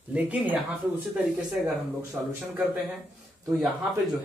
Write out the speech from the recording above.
लेकिन यहाँ पे उसी तरीके से अगर हम लोग सॉल्यूशन करते हैं तो यहाँ पे जो